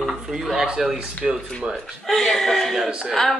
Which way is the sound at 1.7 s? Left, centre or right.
Centre.